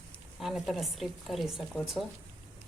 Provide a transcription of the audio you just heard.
આને તમે સ્કીપ કરી શકો છો.